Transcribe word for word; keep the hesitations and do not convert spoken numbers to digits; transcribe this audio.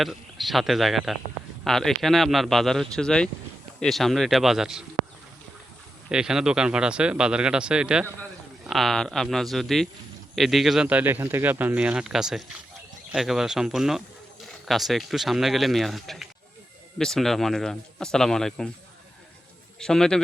সাথে জায়গাটা। আর এখানে আপনার বাজার হচ্ছে যাই, এই সামনে এটা বাজার, এখানে দোকানপাট আছে, বাজারঘাট আছে এটা। আর আপনার যদি এদিকে যান তাহলে এখান থেকে আপনার মিয়ারহাট কাছে, একেবারে সম্পূর্ণ কাছে, একটু সামনে গেলে মিয়ারহাট। বিসমিল্লাহির রহমানির রহিম। আসসালামু আলাইকুম। সম্মানিত।